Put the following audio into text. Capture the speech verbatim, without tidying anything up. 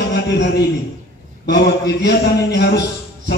Hadir hari ini bahwa kegiatan ini harus.